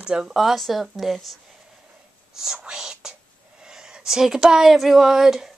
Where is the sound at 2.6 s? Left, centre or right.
Centre.